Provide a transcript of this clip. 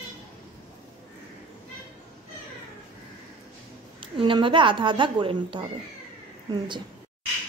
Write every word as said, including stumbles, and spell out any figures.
এরমভাবে আধা আধা গড়ে নিতে হবে নিচে।